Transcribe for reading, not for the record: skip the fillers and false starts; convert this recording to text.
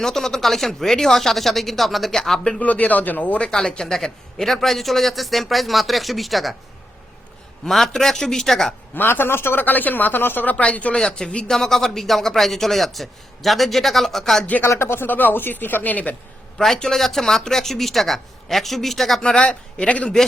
নতুন নতুন collection ready হওয়ার সাথে সাথে কিন্তু আপনাদেরকে আপডেটগুলো দিয়ে দেওয়ার জন্য। ওরে কালেকশন দেখেন, এটার প্রাইসে চলে যাচ্ছে সেম প্রাইস, মাত্র 120 টাকা, মাত্র 120 টাকা। মাথা নষ্ট করা কালেকশন, মাথা নষ্ট করা প্রাইজে চলে যাচ্ছে। বিগ ধামাকা অফার, বিগ ধামাকা প্রাইজে চলে যাচ্ছে। যাদের যে কালারটা পছন্দ হবে অবশ্যই স্ক্রিনশট নিয়ে নেবেন। প্রাইস চলে যাচ্ছে মাত্র 120 টাকা, 120 টাকা। আপনারা এটা কিন্তু বেশ।